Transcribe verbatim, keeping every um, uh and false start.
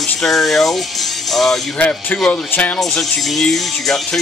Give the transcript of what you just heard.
Stereo. Uh, you have two other channels that you can use. You got two.